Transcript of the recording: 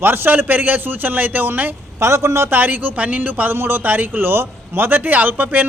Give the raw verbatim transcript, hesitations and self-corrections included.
వర్షాలు పెరిగే సూచనలు అయితే ఉన్నాయి. పదకొండో తారీఖు, పన్నెండు, పదమూడో తారీఖులో మొదటి అల్పపీడన.